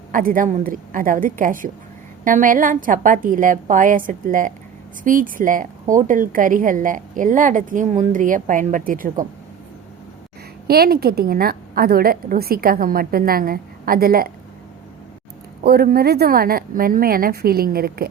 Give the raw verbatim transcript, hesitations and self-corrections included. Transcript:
அதுதான் முந்திரி, அதாவது கேஷ்யூ. நம்ம எல்லாம் சப்பாத்தியில், பாயாசத்தில், ஸ்வீட்ஸில், ஹோட்டல் கறிகளில் எல்லா இடத்துலையும் முந்திரியை பயன்படுத்திகிட்ருக்கோம். ஏன்னு கேட்டிங்கன்னா அதோட ருசிக்காக மட்டும்தாங்க. அதில் ஒரு மிருதுவான மென்மையான ஃபீலிங் இருக்குது.